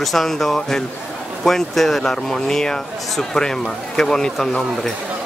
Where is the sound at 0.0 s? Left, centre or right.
Centre.